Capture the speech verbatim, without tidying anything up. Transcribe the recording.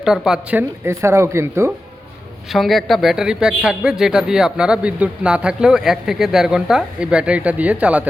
পাচ্ছেন। এছাড়াও কিন্তু সঙ্গে একটা ব্যাটারি প্যাক থাকবে, যেটা দিয়ে আপনারা বিদ্যুৎ না থাকলেও এক থেকে দেড় ঘন্টা এই ব্যাটারিটা দিয়ে চালাতে।